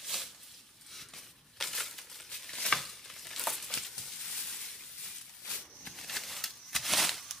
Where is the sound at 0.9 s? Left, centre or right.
Centre.